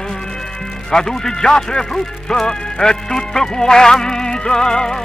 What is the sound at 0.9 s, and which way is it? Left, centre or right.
Music, centre.